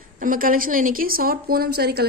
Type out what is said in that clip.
நம்ம கலெக்ஷனில் இன்னைக்கு சாஃப்ட் பூனம் சாரி.